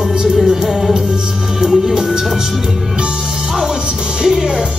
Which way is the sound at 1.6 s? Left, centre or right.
Right.